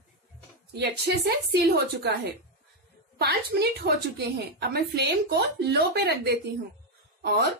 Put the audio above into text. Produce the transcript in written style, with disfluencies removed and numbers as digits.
ये अच्छे से सील हो चुका है। 5 मिनट हो चुके हैं। अब मैं फ्लेम को लो पे रख देती हूँ और